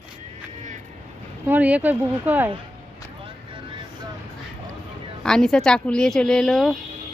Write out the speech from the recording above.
তোমার ইয়ে কই, বুবু কয়? আনিসা চাকু নিয়ে চলে এলো।